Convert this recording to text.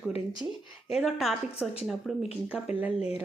గురించి ఏదో టాపిక్స్ వచ్చినప్పుడు మీకు ఇంకా పిల్లలు లేరా?